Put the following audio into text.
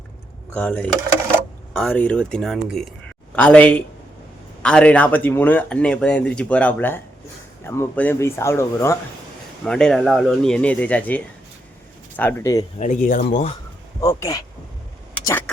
காலை 6:24. காலை 6:43. அண்ணன் இப்போ தான் எந்திரிச்சு போகிறாப்புல. நம்ம இப்போ தான் போய் சாப்பிட போகிறோம். மண்டையில் நல்லா அவ்வளோன்னு எண்ணெயை தேய்ச்சாச்சு. சாப்பிட்டுட்டு வேலைக்கு கிளம்புவோம். ஓகே. சக்.